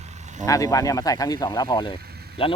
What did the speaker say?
50 วันเนี่ยมาใส่ครั้งที่สองแล้วพอเลยแล้ว